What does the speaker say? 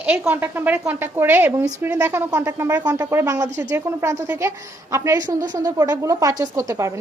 এই কন্ট্যাক্ট নাম্বারে কন্ট্যাক্ট করে এবং স্ক্রিনে দেখানো কন্ট্যাক্ট নাম্বারে কন্ট্যাক্ট করে বাংলাদেশের যে কোনো প্রান্ত থেকে আপনার এই সুন্দর সুন্দর প্রোডাক্টগুলো পারচেস করতে পারবেন।